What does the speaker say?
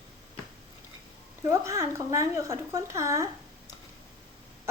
ถือว่าผ่านของนางอยู่ค่ะทุกคนคะ